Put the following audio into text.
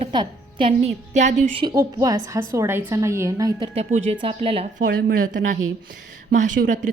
करतात त्यांनी त्या दिवशी उपवास हा सोडायचा नाही आहे, नाहीतर त्या पूजेचा आपल्याला फळ मिळत नाही. महाशिवरात्री.